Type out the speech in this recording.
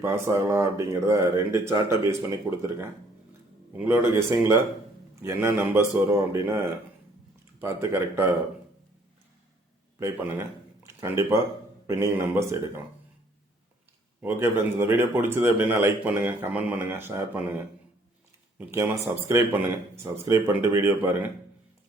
Pass ஆகலாம் அப்படிங்கிறத ரெண்டு சார்ட்டை பேஸ் பண்ணி கொடுத்துருக்கேன். உங்களோட கெஸ்ஸிங்கில் என்ன நம்பர்ஸ் வரும் அப்படின்னு பார்த்து கரெக்டாக ப்ளே பண்ணுங்கள். கண்டிப்பாக வின்னிங் நம்பர்ஸ் எடுக்கலாம். ஓகே ஃப்ரெண்ட்ஸ், இந்த வீடியோ பிடிச்சது அப்படின்னா லைக் பண்ணுங்கள், கமெண்ட் பண்ணுங்கள், ஷேர் பண்ணுங்கள். முக்கியமாக சப்ஸ்கிரைப் பண்ணுங்கள். சப்ஸ்கிரைப் பண்ணிட்டு வீடியோ பாருங்கள்.